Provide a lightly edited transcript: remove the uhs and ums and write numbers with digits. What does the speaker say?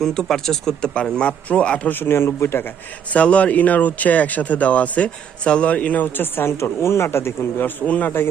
কিন্তু পারচেস করতে পারেন মাত্র 1899 টাকায়। সালোয়ার ইনার হচ্ছে একসাথে দেওয়া আছে, সালোয়ার ইনার হচ্ছে স্যান্টন। ওড়নাটা দেখুন ভিউয়ার্স, ওড়নাটা।